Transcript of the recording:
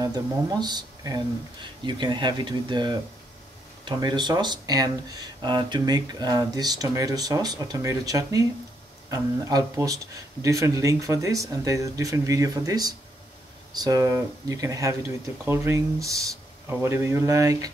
The momos, and you can have it with the tomato sauce. And to make this tomato sauce or tomato chutney, I'll post different link for this, and there's a different video for this, so you can have it with the cold drinks or whatever you like.